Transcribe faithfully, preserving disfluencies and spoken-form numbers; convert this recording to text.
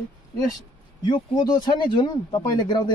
Yes यो कोदो छ नि जुन तपाईँले गिराउँदै।